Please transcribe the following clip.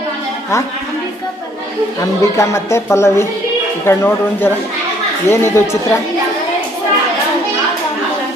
ಹಾಂ, ಅಂಬಿಕಾ ಮತ್ತು ಪಲ್ಲವಿ. ಈ ಕಡೆ ನೋಡ್ರಿ ಒಂದ್ ಜರ, ಏನಿದು ಚಿತ್ರ?